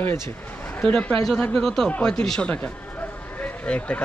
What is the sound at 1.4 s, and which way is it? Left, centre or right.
Speech, centre.